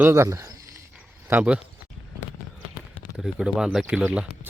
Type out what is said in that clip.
झालं, थांब. तर इकडं बांधला किलरला.